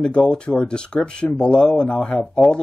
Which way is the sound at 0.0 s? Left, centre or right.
Centre.